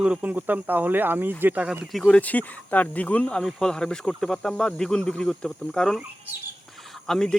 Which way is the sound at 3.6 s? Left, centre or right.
Centre.